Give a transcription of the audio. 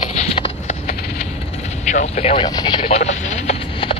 Charleston area.